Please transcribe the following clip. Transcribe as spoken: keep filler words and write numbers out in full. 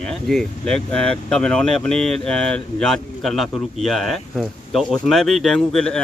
जी। लेकिन तब इन्होंने अपनी जांच करना शुरू किया है। हाँ। तो उसमें भी डेंगू के।